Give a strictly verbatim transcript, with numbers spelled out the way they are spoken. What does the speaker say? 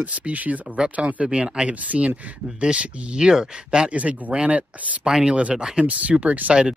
Species of reptile amphibian I have seen this year. That is a granite spiny lizard. I am super excited.